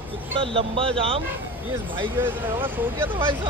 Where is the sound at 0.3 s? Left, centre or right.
Centre.